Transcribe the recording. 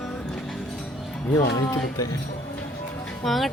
നീ വാങ്ങിക്കും മുത്തേ. വാങ്ങട്ടെ.